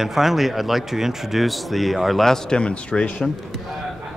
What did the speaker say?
And finally, I'd like to introduce our last demonstration.